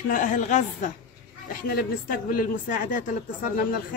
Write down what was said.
إحنا أهل غزة، إحنا اللي بنستقبل المساعدات اللي بتصلنا من الخارج.